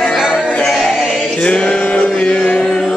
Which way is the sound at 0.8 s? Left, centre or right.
Centre.